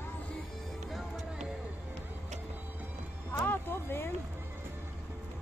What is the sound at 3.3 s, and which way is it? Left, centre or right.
Music, left.